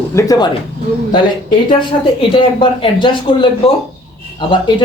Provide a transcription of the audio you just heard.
লিখতে পারি। তাহলে এইটার সাথে এটা একবার অ্যাডজাস্ট করে লিখবো, আবার এটা।